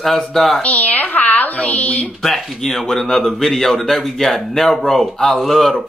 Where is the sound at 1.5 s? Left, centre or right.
Left.